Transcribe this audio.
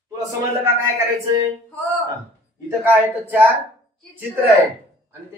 तुला समजलं का काय करायचंय? हो. हा. इथं काय आहे तर चार चित्र आहे आणि.